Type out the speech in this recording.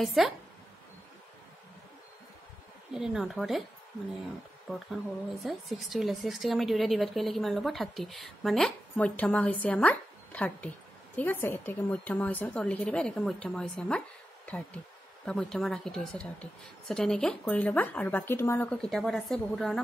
হৈছে, এইটো নধৰে, মানে বৰ্ডখন সৰু হৈ যায়। 60 ওলাইছে। 60ক আমি দুইৰে ডিভাইড কৰিলে কিমান ল'ব? 30। মানে মধ্যমা হৈছে আমাৰ 30। ঠিক আছে, এতেকে মধ্যমা হৈছে, তলত লিখি দিবা, এতেকে মধ্যমা হৈছে আমাৰ 30 বা মধ্যমা ৰাশিটো হৈছে 30। চ' তেনেকৈ কৰি ল'বা। আৰু বাকী তোমালোকৰ কিতাপত আছে বহু ধৰণৰ।